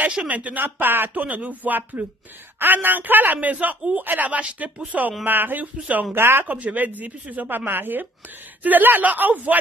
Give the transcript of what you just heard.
Cherche maintenant partout, on ne le voit plus. En entrant à la maison où elle avait acheté pour son mari ou pour son gars, comme je vais dire, puisqu'ils ne sont pas mariés. C'est de là, alors, on voit.